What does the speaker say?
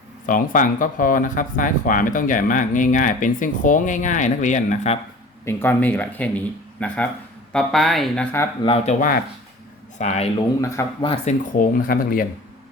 สองฝั่งก็พอนะครับ ซ้ายขวาไม่ต้องใหญ่มากง่าย ๆ เป็นเส้นโค้งง่าย ๆ นักเรียนนะครับ เป็นก้อนเมฆละแค่นี้นะครับ ต่อไปนะครับเราจะวาด สายรุ้งนะครับ วาดเส้นโค้งนะครับนักเรียน